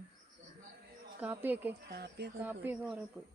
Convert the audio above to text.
കാപ്പിയൊക്കെ കുറേ പോയി.